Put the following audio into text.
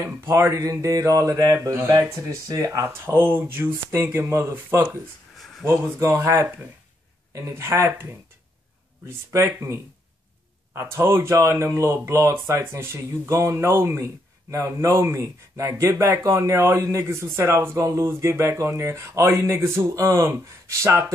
And partied and did all of that, but back to the shit. I told you stinking motherfuckers what was gonna happen. And it happened. Respect me. I told y'all in them little blog sites and shit, you gonna know me. Now know me. Now get back on there. All you niggas who said I was gonna lose, get back on there. All you niggas who shot the